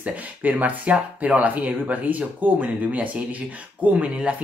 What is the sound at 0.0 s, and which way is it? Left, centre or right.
Speech, right.